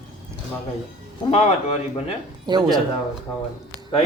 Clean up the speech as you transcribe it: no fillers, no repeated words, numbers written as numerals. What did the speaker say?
એમાં કઈ જમાવટ વાળી બને. મજા એવું છે. જ આવે ખાવાની.